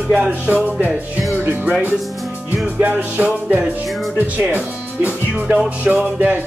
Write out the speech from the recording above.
Gotta show them that you're the greatest. You gotta show them that you're the champ. If you don't show them that